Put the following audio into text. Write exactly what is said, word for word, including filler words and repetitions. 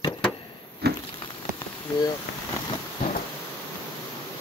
Yeah.